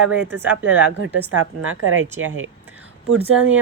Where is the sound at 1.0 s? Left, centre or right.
Right.